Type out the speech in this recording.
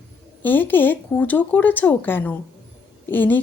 একে কুজো করেছ কেন? ইনি